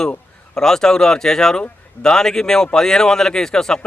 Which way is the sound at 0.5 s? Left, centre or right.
Centre.